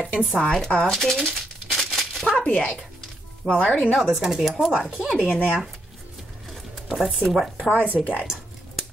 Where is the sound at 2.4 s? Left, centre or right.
Left.